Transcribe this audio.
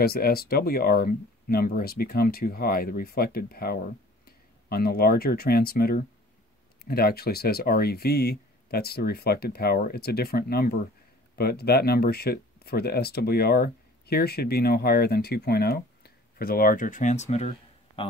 The SWR number has become too high, the reflected power. On the larger transmitter, it actually says REV, that's the reflected power. It's a different number, but that number should, for the SWR here, should be no higher than 2.0 for the larger transmitter.